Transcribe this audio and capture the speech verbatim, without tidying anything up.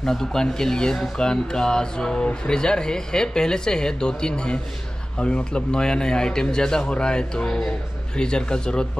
अपना दुकान के लिए। दुकान का जो फ्रीजर है है पहले से है, दो तीन है, अभी मतलब नया नया आइटम ज़्यादा हो रहा है तो फ्रीजर का ज़रूरत।